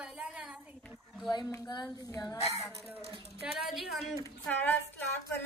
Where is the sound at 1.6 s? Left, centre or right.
Left.